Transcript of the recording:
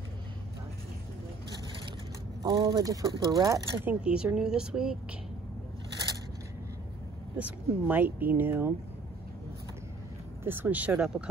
All the different barrettes. I think these are new this week. This one might be new. This one showed up a couple.